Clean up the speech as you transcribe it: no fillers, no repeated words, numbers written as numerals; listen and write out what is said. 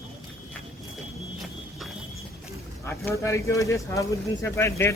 18 তারিখে ওই যে শাহাবুদ্দিন সাহেবের ডেট।